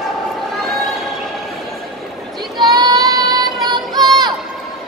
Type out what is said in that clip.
Дидар, алға!